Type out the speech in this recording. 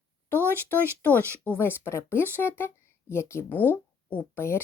Точ, точ, точ увесь переписуєте, який був у першій.